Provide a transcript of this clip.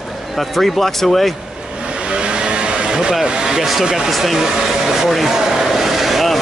About 3 blocks away. I hope you guys still got this thing recording.